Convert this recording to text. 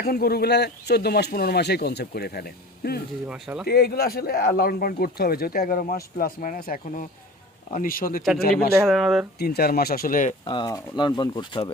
এখন গরুগুলা 14 মাস 15 মাসেই কনসেপ্ট করে ফেলে। জি জি মাশাআল্লাহ। তো এইগুলো আসলে লালন পালন করতে হবে, যেহেতু 11 মাস প্লাস মাইনাস এখনো নিঃসন্দেহে 3-4 মাস, চারটা নিপিল দেখা যায় আমাদের। 3-4 মাস আসলে লালন পালন করতে হবে।